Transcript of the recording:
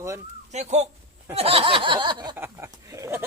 เพิ่น ใส่ครก